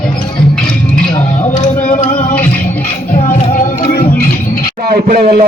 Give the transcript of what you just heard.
ఇప్పుడే వెళ్ళారు.